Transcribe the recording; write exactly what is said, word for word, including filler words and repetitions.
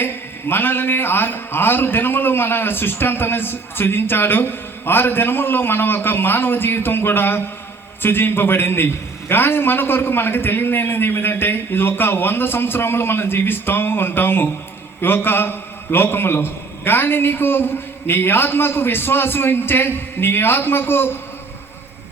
మనల్ని ఆ- ఆరు దినములు మన సృష్టి అంతని సృజించాడు. ఆరు దినముల్లో మన ఒక మానవ జీవితం కూడా సృజింపబడింది. కానీ మన కొరకు మనకు తెలియలేనిది ఏమిటంటే, ఇది ఒక వంద సంవత్సరములు మనం జీవిస్తూ ఉంటాము ఈ యొక్క లోకములో. కానీ నీకు నీ ఆత్మకు విశ్వాసం ఇచ్చే నీ ఆత్మకు.